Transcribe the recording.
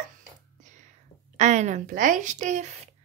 Einen Bleistift.